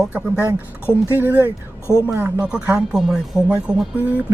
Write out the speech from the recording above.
กับกำแพงคงที่เรื่อยๆ โค้งมาเราก็ค้างพวงมาลัยโค้งไว้โค้งมาปุ๊บ